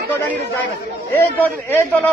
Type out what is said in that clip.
दो जनी रुक जाए बस, एक दो लोग।